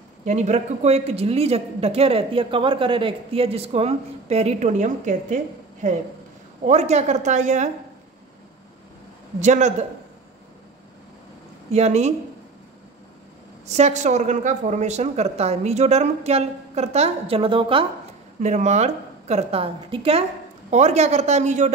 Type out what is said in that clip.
यानी वृक्क को एक झिल्ली ढके रहती है, कवर करे रहती है, जिसको हम पेरिटोनियम कहते हैं। और क्या करता है यह? जनद यानी सेक्स ऑर्गन का फॉर्मेशन करता है। मीजोडर्म क्या करता है? जनदों का निर्माण करता है, ठीक है। और क्या करता है मीजोडर्म?